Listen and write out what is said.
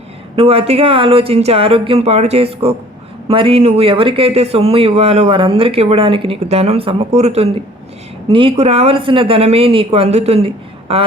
నువ్వు అతిగా ఆలోచించి ఆరోగ్యం పాడు చేసుకోకు. మరి నువ్వు ఎవరికైతే సొమ్ము ఇవ్వాలో వారందరికీ ఇవ్వడానికి నీకు ధనం సమకూరుతుంది. నీకు రావలసిన ధనమే నీకు అందుతుంది. ఆ